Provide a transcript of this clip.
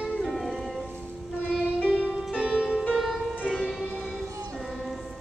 When you think of Christmas.